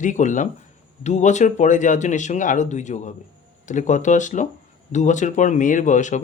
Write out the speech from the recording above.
3 করলাম, 2 বছর পরে যাওয়ার জন্য এর সঙ্গে আরও 2 যোগ হবে, তাহলে কত আসলো? 2 বছর পর মেয়ের বয়স হবে।